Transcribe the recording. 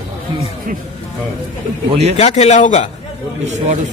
बोलिए, क्या खेला होगा?